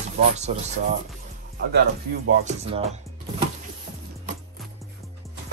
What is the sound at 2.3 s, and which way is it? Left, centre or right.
Speech, centre.